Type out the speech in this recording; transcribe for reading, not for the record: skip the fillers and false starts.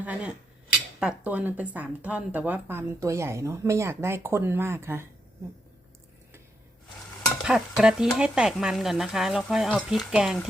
นะคะเนี่ย ตัดตัวหนึ่งเป็น3ท่อน แต่ว่าปลามันตัวใหญ่เนาะไม่อยากได้ข้นมากค่ะ ผัดกะทิให้แตกมันก่อนนะคะแล้วค่อยเอาพริกแกง